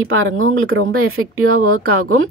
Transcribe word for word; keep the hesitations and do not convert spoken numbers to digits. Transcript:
பாருங்கள், உங்களுக்கு ரொம்ப எஃபெக்டிவாக ஒர்க் ஆகும்.